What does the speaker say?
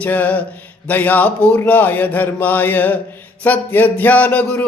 చ దయాపూర్ణాయ ధర్మాయ సత్యధ్యాన గురు.